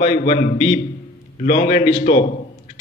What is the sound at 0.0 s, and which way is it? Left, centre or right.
Speech, left.